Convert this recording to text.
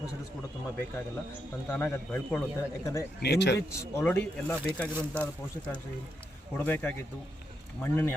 Facilities ಕೂಡ ತುಂಬ ಬೇಕಾಗಿಲ್ಲ, ತಂತಾನಾಗಿ ಅದು ಬೆಳ್ಕೊಳ್ಳುತ್ತೆ. ಯಾಕಂದರೆ ಎನ್ರಿಚ್ ಆಲ್ರೆಡಿ ಎಲ್ಲ ಬೇಕಾಗಿರುವಂಥ ಪೌಷ್ಟಿಕಾಂಶ ಕೊಡಬೇಕಾಗಿದ್ದು ಮಣ್ಣಿನ.